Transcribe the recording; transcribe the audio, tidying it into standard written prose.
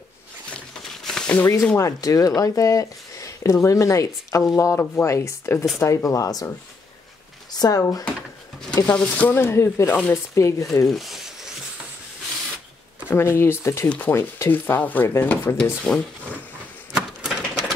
And the reason why I do it like that, it eliminates a lot of waste of the stabilizer. So if I was going to hoop it on this big hoop, I'm going to use the 2.25 ribbon for this one.